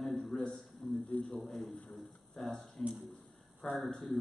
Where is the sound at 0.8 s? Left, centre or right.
Left.